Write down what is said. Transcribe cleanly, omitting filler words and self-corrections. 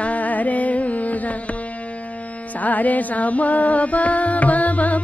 Sa re sa ma pa pa pa.